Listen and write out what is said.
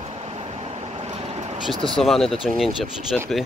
Przystosowany do ciągnięcia przyczepy.